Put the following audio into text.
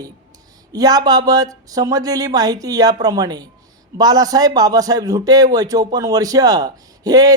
याबाबत समजलेली माहिती याप्रमाणे: बालासाहेब बाबासाहेब झुटे, वय 54 वर्ष, हे.